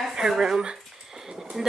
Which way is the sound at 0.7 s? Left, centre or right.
Centre.